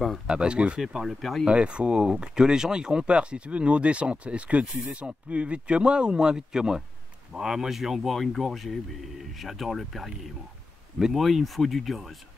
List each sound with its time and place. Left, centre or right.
0.3 s speech: centre
1.4 s speech: right; by 10.0 s centre
11.0 s speech: centre
11.2 s speech: centre